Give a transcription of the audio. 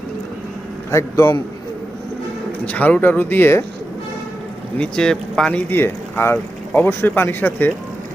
একদম ঝাড়ু টাড়ু দিয়ে নিচে পানি দিয়ে, আর অবশ্যই পানির সাথে।